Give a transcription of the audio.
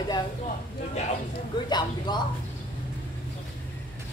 Cưới chồng. Cưới chồng thì có.